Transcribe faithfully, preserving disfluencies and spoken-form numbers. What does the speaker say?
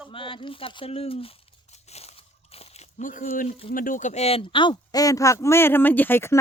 มาถึงกับตะลึง เมื่อคืนมาดูกับแอน เอ้า แอนผักแม่ทำไมใหญ่ขนาด